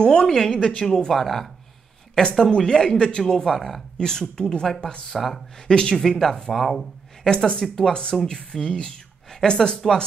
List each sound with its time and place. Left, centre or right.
0.0 s a woman's voice: centre
2.3 s a woman's voice: centre
6.0 s a woman's voice: centre
7.2 s speech: left